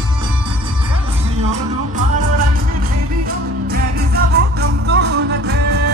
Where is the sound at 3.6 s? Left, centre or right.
Right.